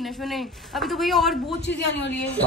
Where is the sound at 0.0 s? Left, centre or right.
Centre.